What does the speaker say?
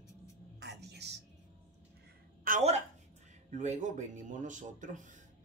A 10. Ahora, luego venimos nosotros.